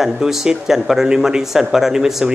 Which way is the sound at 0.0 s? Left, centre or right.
Centre.